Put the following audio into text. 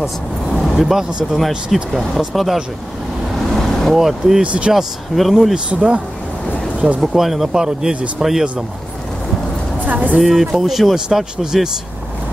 Rebajas — это значит скидка, распродажи. Вот, и сейчас вернулись сюда. Сейчас буквально на пару дней здесь проездом. И получилось так, что здесь